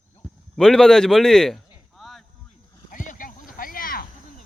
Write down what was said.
멀리 받아야지, 멀리. 달려, 그냥 혼자 달려.